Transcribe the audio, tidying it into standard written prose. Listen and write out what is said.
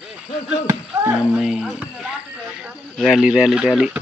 आमै, rally rally rally.